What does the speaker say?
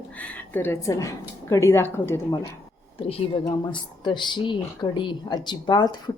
तर चला, कढी दाखवते तुम्हाला. तर ही बघा, मस्त अशी कढी, अजिबात.